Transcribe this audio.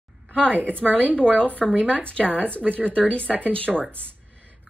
Hi, it's Marlene Boyle from RE/MAX Jazz with your 30-second shorts.